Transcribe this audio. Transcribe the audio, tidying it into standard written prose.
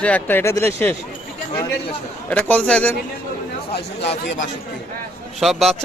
একটা এটা দিলে শেষ। এটা কত চাইছেন? সব বাচ্চা।